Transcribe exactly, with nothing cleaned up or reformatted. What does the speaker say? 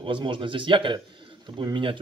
Возможно, здесь якоря, то будем менять.